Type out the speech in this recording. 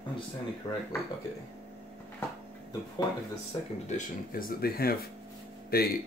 Understanding correctly, okay. The point of the second edition is that they have a